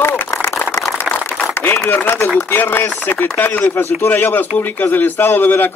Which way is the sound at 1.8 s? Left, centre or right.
Left.